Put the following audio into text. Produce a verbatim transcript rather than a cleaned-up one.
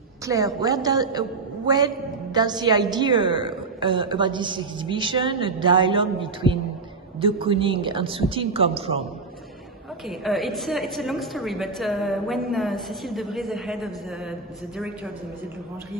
Claire, where does, where does the idea uh, about this exhibition, a dialogue between de Kooning and Soutine, come from? Okay, uh, it's a, it's a long story, but uh, when uh, Cécile Debray, the head of the, the director of the Musée de l'Orangerie,